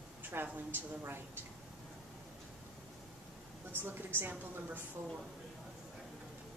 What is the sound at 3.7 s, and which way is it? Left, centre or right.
Speech, right.